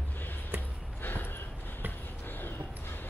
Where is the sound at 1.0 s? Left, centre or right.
Left.